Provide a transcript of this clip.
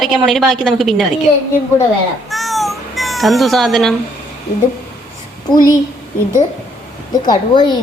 വരയ്ക്കാൻ പോണേ, ബാക്കി നമുക്ക് പിന്നെ വരയ്ക്കാം. ഇതും കൂടെ വേണം. എന്തു സാധനം? ഇത് പുലി, ഇത് കടുവ.